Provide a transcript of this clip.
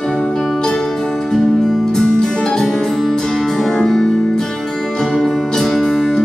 (no speech)